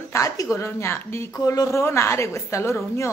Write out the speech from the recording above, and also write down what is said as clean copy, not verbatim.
Di coronare questa loro unione.